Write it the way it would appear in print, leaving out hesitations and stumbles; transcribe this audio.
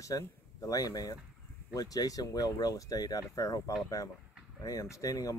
The Landman, with Jason Will Real Estate out of Fairhope, Alabama. I am standing on